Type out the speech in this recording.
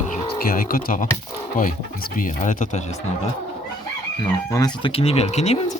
Rzutkie jajko to. Oj, zbije, ale to też jest nowe. No, one są takie niewielkie. Nie wiem, co